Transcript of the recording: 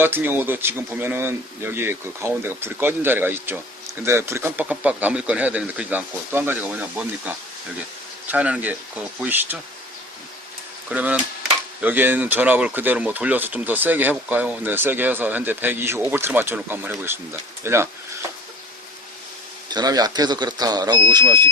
같은 경우도 지금 보면은 여기 그 가운데가 불이 꺼진 자리가 있죠. 근데 불이 깜빡깜빡 나머지 건 해야 되는데 그러지도 않고, 또 한 가지가 뭐냐, 뭡니까? 여기 차이 나는 게 그거 보이시죠? 그러면 여기에 있는 전압을 그대로 뭐 돌려서 좀 더 세게 해볼까요? 네, 세게 해서 현재 125V로 맞춰놓고 한번 해보겠습니다. 왜냐? 전압이 약해서 그렇다라고 의심할 수.